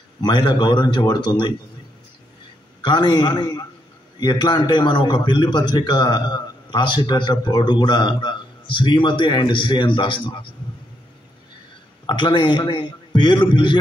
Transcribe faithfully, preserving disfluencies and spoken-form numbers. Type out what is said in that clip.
మహిళ గౌరవించబడుతుంది. కానీ ఎట్లా అంటే మనం ఒక పెళ్లి పత్రిక రాసేటప్పుడు కూడా శ్రీమతి అండ్ శ్రీ అని రాస్తాం. అట్లనే పేర్లు పిలిచే.